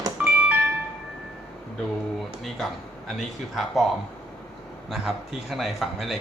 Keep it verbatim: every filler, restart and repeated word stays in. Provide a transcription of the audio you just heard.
ดูนี่ก่อน อันนี้คือพระปลอม นะครับ ที่ข้างในฝังแม่เหล็ก